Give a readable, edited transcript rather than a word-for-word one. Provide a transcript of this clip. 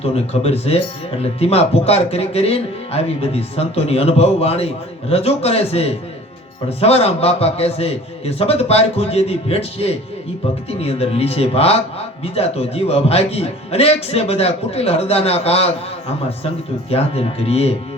સંતોને ખબર છે, એટલે તેમાં પુકાર કરી કરીને આવી બધી સંતોની અનુભવ વાણી રજૂ કરે છે. પણ સવારામ બાપા કહે છે કે શબ્દ પારખું જેદી ભેટશે ઈ ભક્તિની અંદર લીશે ભાગ, બીજા તો જીવ અભાગી અનેક છે બધા કુટિલ હરદાના કાગ. આમાં સંગ તું ક્યાં જઈને કરીએ?